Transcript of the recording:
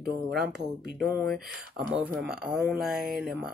Doing what I'm supposed to be doing. I'm over in my own lane and my